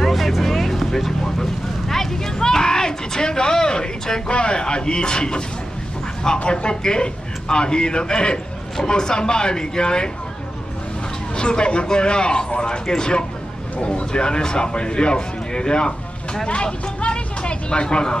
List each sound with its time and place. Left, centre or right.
0.0 s vehicle: centre
2.3 s speech: left
6.4 s speech: left
11.3 s a man's voice: left